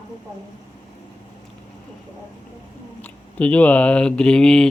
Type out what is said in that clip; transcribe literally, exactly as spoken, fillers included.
તો જો આ ગ્રેવી.